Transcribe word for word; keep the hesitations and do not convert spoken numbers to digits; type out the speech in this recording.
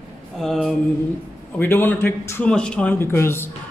Um, we don't want to take too much time because.